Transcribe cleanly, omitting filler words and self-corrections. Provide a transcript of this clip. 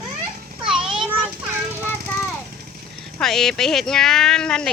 พ่อเอไปเฮ็ดงานท่านได้